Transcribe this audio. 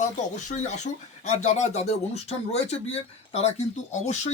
তো অবশ্যই আসো, আর যাদের অনুষ্ঠান রয়েছে বিয়ের, তারা কিন্তু অবশ্যই।